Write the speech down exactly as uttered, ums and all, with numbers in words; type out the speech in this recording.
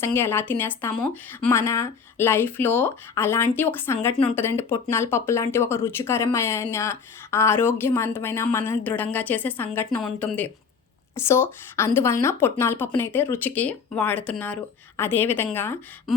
ఎలా తినేస్తామో మన లైఫ్లో అలాంటి ఒక సంఘటన ఉంటుందండి. పుట్నాల పప్పు లాంటి ఒక రుచికరమైన, ఆరోగ్యవంతమైన, మనల్ని దృఢంగా చేసే సంఘటన ఉంటుంది. సో అందువలన పుట్నాల పప్పునైతే రుచికి వాడుతున్నారు. అదేవిధంగా.